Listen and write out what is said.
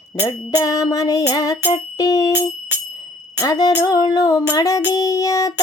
ದೊಡ್ಡ ಮನೆಯ ಕಟ್ಟಿ ಅದರೊಳು ಮಡದಿಯ.